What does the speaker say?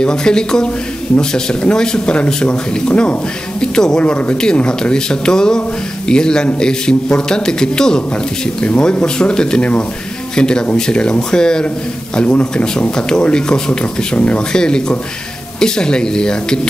Evangélicos no se acercan. No, eso es para los evangélicos. No, esto, vuelvo a repetir, nos atraviesa todo y es importante que todos participemos. Hoy, por suerte, tenemos gente de la Comisaría de la Mujer, algunos que no son católicos, otros que son evangélicos. Esa es la idea, que